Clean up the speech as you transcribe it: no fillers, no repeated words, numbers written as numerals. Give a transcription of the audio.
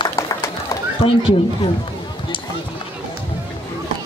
Thank you.